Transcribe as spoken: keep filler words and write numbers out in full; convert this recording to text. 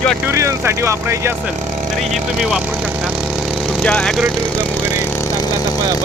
किंवा टुरिझमसाठी वापरायची असेल तरी ही तुम्ही वापरू शकता. तुमच्या ॲग्रो टुरिझम वगैरे चांगला आता.